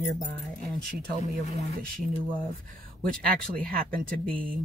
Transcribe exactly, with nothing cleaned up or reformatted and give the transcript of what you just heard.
Nearby, and she told me of one that she knew of, which actually happened to be.